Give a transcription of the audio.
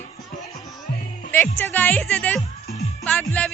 দেখছো গাইস এদের পাগলামি।